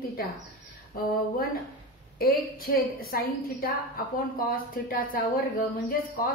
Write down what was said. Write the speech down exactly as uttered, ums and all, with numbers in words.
Theta one एक छेद sine theta upon cos थिटाचा वर्ग म्हणजेच कॉस.